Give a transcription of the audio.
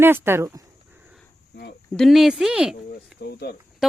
దున్నేస్తారు, దున్నేసి తవ్వుతారు.